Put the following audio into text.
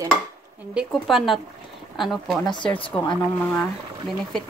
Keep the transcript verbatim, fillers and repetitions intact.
Hindi ko pa na, ano po, na-search kung anong mga benefit.